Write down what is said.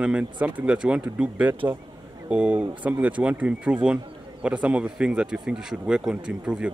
Something that you want to do better or something that you want to improve on? What are some of the things that you think you should work on to improve your